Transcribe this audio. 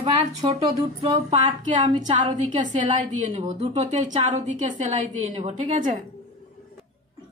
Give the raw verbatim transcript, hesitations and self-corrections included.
এবার ছোট দুটো পাটকে আমি চারোদিকে সেলাই দিয়ে নেব, দুটোতেই চারোদিকে সেলাই দিয়ে নেব, ঠিক আছে।